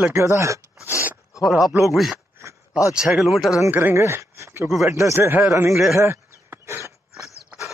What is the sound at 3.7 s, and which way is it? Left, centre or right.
Speech, right.